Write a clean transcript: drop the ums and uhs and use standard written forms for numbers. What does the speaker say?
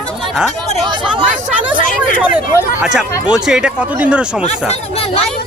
হ্যাঁ, আচ্ছা, বলছি এটা কতদিন ধরে সমস্যা?